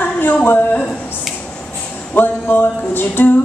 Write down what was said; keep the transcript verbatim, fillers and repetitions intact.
Your worst. What more could you do?